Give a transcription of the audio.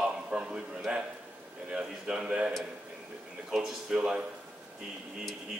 I'm a firm believer in that, and he's done that, and the coaches feel like he